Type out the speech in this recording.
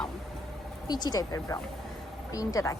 Peachy টাইপের brown. প্রিন্টটা।